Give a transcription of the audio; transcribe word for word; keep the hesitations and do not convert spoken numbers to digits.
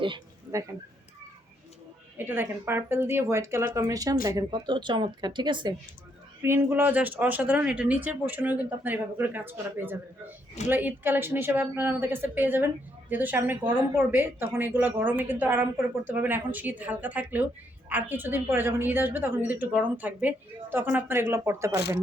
দেখেন, এটা দেখেন, পার্পেল দিয়ে white colour combination, দেখেন কত চমৎকার, ঠিক আছে? প্রিন্টগুলো জাস্ট অসাধারণ। এটা নিচের পোর্শনেও কিন্তু আপনারা এভাবে করে কাজ করা পেয়ে যাবেন। এগুলো ঈদ কালেকশন হিসেবে আপনারা আমাদের কাছে পেয়ে যাবেন। যেহেতু সামনে গরম পড়বে, তখন এগুলো গরমে কিন্তু আরাম করে পড়তে পারবেন। এখন শীত হালকা থাকলেও আর কিছুদিন পরে যখন ঈদ আসবে তখন কিন্তু একটু গরম থাকবে, তখন আপনারা এগুলো পড়তে পারবেন।